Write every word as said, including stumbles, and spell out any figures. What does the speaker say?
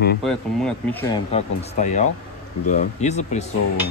Поэтому мы отмечаем, как он стоял, Да. и запрессовываем.